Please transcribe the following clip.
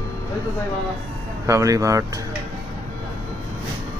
Family Mart.